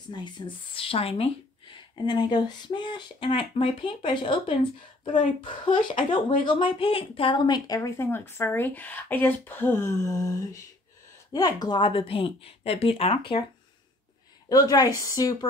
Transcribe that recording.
It's nice and shiny. And then I go smash, and my paintbrush opens, but I push. I don't wiggle my paint. That'll make everything look furry. I just push. Look at that glob of paint. That bead, I don't care. It'll dry super.